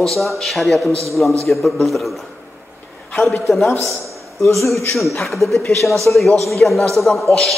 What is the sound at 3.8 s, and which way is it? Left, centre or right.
Speech, right.